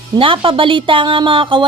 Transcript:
Napabalita nga mga